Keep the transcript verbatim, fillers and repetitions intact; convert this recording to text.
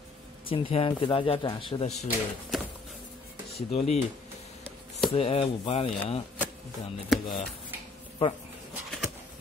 今天给大家展示的是喜多利 C I 五八零这样的这个泵。